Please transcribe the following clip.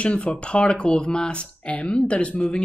For a particle of mass m that is moving